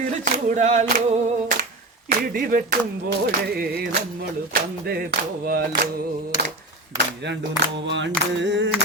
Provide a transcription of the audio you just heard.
ചൂടാലോ, ഇടിവെട്ടുമ്പോഴേ നമ്മൾ പന്തേ പോവാലോ, വീഴാണ്ടു നോവാണ്ട്.